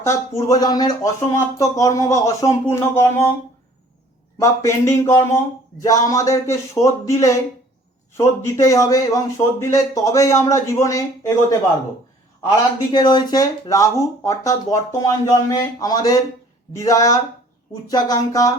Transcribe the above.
অর্থাৎ পূর্বজন্মের অসমাপ্ত কর্ম বা অসম্পূর্ণ কর্ম বা পেন্ডিং কর্ম, যা আমাদেরকে শোধ দিতেই হবে এবং শোধ দিলে তবেই আমরা জীবনে এগোতে পারবো। আর একদিকে রয়েছে রাহু, অর্থাৎ বর্তমান জন্মে আমাদের ডিজায়ার, উচ্চাকাঙ্ক্ষা।